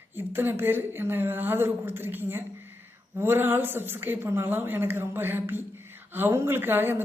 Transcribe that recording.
இத்தனை பேர் என்னை ஆதரவு கொடுத்துருக்கீங்க. ஒரு ஆள் சப்ஸ்கிரைப் பண்ணாலும் எனக்கு ரொம்ப ஹாப்பி. அவங்களுக்காக இந்த.